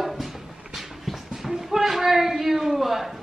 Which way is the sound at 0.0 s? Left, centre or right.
Centre.